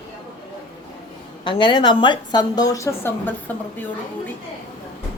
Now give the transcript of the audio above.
അങ്ങനെ നമ്മൾ സന്തോഷ സമ്പൽ സമൃദ്ധിയോടുകൂടി.